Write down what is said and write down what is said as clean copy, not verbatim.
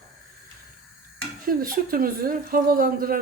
Şimdi sütümüzü havalandırarak